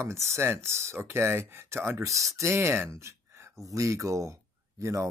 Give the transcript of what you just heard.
Sense, okay, to understand legal,